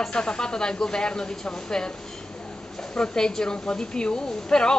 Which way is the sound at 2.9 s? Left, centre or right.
Centre.